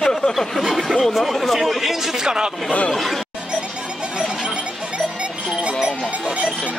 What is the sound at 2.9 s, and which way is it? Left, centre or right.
Speech, centre.